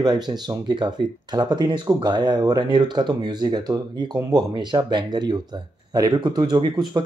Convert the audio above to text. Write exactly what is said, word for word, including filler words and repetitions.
Vibes हैं इस song की काफ़ी। थलापति ने इसको गाया है और अनिरुद्ध का तो म्यूजिक है, तो ये कॉम्बो हमेशा बैंगर ही होता है। अरेबिकुत्तु जो कि कुछ वक्त।